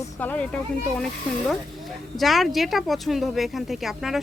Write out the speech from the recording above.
Colour, এটাও কিন্তু অনেক সুন্দর। যার যেটা পছন্দ হবে এখান থেকে আপনারা।